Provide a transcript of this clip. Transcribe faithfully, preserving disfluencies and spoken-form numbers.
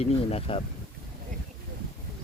นี่นะครับ